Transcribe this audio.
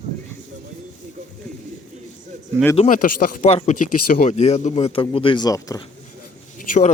Не думайте, що так в парку тільки сьогодні. Я думаю, так буде і завтра. Вчора.